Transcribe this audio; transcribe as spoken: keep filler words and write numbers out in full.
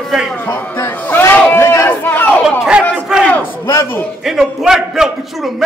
Talk that shit, nigga. I'm a captivator. Level. In the black belt, but you the